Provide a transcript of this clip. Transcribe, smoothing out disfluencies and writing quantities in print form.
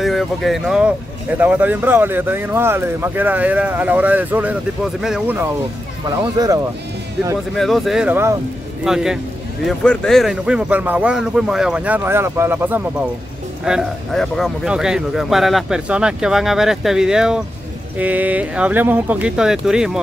Digo yo, porque no, esta agua está bien brava, le digo, está bien enojada, le digo, más que era a la hora del sol, era tipo 12:30, una, o como a las 11 era, va. Tipo 11:30, 12 era, va. Y bien fuerte era, y nos fuimos para el Majagual, nos fuimos allá a bañarnos, allá la pasamos, va. Bueno, allá pagamos bien tranquilo. Para las personas que van a ver este video, hablemos un poquito de turismo.